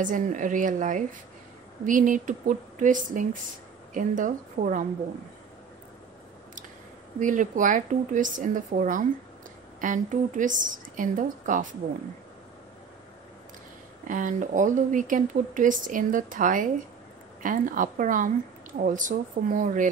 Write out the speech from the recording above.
As in real life, we need to put twist links in the forearm bone. We'll require 2 twists in the forearm and 2 twists in the calf bone. And although we can put twists in the thigh and upper arm also for more real.